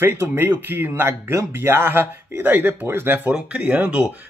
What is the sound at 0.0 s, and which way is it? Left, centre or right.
Speech, right.